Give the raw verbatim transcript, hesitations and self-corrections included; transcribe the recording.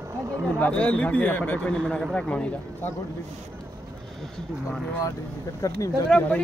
बाबा पटक ने मना कर रख मांगी। कटनी।